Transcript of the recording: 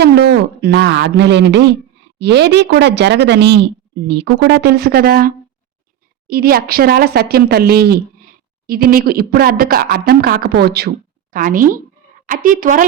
నా ఆజ్ఞ లేనిదే ఏదీ కూడా జరగదని నీకు కూడా తెలుసు కదా. ఇది అక్షరాల సత్యం తల్లి. ఇది నీకు ఇప్పుడు అర్థం కాకపోవచ్చు, కానీ అతి త్వరలో.